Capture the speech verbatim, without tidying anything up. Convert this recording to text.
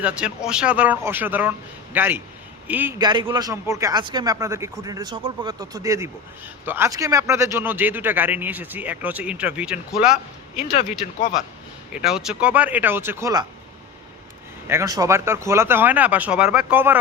যাচ্ছেন অসাধারণ অসাধারণ গাড়ি। এই গাড়িগুলো সম্পর্কে আজকে আমি আপনাদেরকে খুঁটিনাটি সকল প্রকার তথ্য দিয়ে দিব। তো আজকে আমি আপনাদের জন্য যে দুটা গাড়ি নিয়ে এসেছি, একটা হচ্ছে ইন্ট্রা ভি টেন খোলা, ইন্ট্রা V ten cover. এটা হচ্ছে কভার, এটা হচ্ছে খোলা। এখন সবার তো আর খোলাতে হয় না বা সবার বা কভার।